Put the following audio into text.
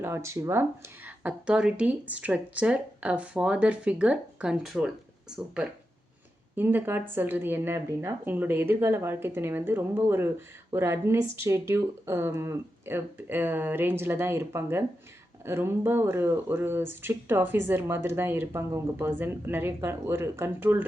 Lord Shiva, authority, structure, a father figure, control. Super. இந்த card சொல்கிறது என்ன அப்படின்னா, உங்களோட எதிர்கால வாழ்க்கை துணை வந்து ரொம்ப ஒரு அட்மினிஸ்ட்ரேட்டிவ் ரேஞ்சில் தான் இருப்பாங்க. ரொம்ப ஒரு ஸ்ட்ரிக்ட் ஆஃபீஸர் மாதிரி தான் இருப்பாங்க உங்கள் பர்சன். நிறைய ஒரு கண்ட்ரோல்.